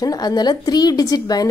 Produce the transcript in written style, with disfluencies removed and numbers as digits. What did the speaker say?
அதனால 3 digit binary.